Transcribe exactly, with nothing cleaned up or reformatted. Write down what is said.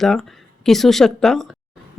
किसू शकता.